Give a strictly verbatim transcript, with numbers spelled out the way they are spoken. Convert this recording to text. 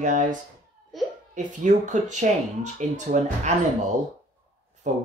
Guys, if you could change into an animal for